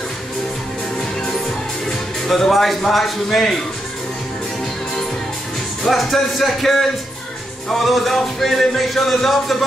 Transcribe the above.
Otherwise, march with me. Last 10 seconds. How are those arms feeling? Make sure those arms are back.